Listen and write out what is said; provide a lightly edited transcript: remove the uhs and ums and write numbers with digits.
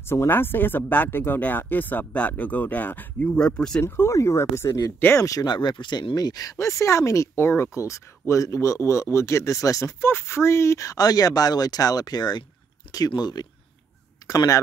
So when I say it's about to go down, it's about to go down. You represent, who are you representing? You're damn sure not representing me. Let's see how many oracles will get this lesson for free. Oh yeah, by the way, Tyler Perry, cute movie coming out.